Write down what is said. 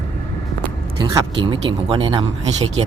ถึงขับเก่งไม่เก่งผมก็แนะนำให้ใช้เกียร์